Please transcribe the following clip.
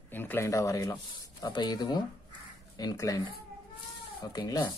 இன்க்ளைண்டாக வரையலாம். அப்போ இதுவும் இன்க்ளைண்ட். ஓகேங்களா?